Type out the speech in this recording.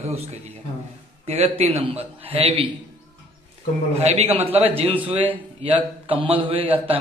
उसके लिए। हाँ। फिर 3 नंबर हैवी। कम्बल। हैवी का मतलब है जींस हुए या कम्बल हुए या।